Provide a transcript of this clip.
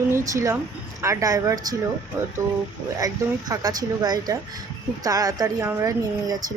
ছিলাম আর ড্রাইভার ছিল, তো একদমই ফাঁকা ছিল গাড়িটা। খুব তাড়াতাড়ি আমরা নেমে গেছিলাম।